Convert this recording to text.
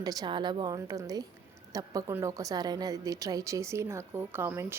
అంటే చాలా బాగుంటుంది. తప్పకుండా ఒకసారైనా ఇది ట్రై చేసి నాకు కామెంట్.